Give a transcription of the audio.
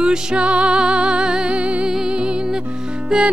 Shine. Then.